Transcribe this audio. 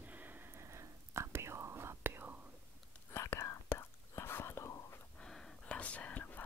A piove, a piove, la gata la fa l'ova, la serva.